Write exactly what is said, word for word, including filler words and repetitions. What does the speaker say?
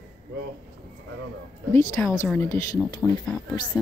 Well, I don't know. The beach towels are an additional twenty-five percent.